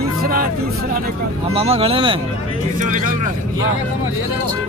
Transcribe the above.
तीसरा निकाल। हाँ मामा गले में तीसरा निकाल रहा है।